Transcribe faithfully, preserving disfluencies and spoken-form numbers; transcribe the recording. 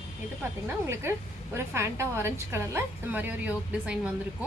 இது பார்த்தீங்கன்னா உங்களுக்கு ஒரு ஃபேண்டா ஆரஞ்சு கலரில் இந்த மாதிரி ஒரு யோக் டிசைன் வந்திருக்கும்.